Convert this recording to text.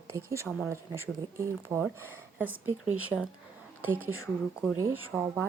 থেকে সমালোচনা শুরু। এরপর এসপি কৃষাণ থেকে শুরু করে সবাই।